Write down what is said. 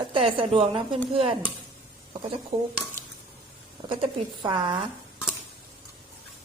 แต่สะดวกนะเพื่อนๆ เราก็จะคลุก เราก็จะปิดฝา